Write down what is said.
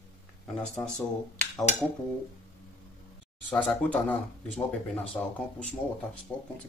Understand? So I will come put. So as I put on now, the small pepper now, so I will come put small water, small quantity.